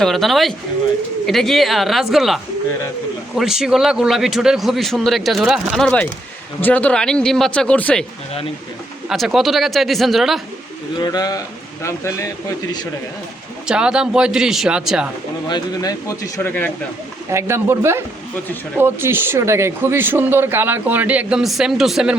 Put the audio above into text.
করে, তাই না ভাই? হ্যাঁ ভাই। এটা কি রাসগোল্লা? হ্যাঁ, রাসগোল্লা। কলসি গোল্লা, গোলাপি ঠোঁটের খুবই সুন্দর একটা জোড়া। আনোয়ার ভাই, জোড়া তো রানিং, ডিম বাচ্চা করছে? রানিং। আচ্ছা, কত টাকা চাইতেছেন জোড়াটা? জোড়াটা দাম তাহলে 3500 টাকা, হ্যাঁ। চাওয়া দাম 3500, আচ্ছা। কোনো ভাই যদি নেয় 2500 টাকা একদম। একদম পড়বে? 2500 টাকা। 2500 টাকায়। খুবই সুন্দর কালার কোয়ালিটি, একদম সেম টু সেমের।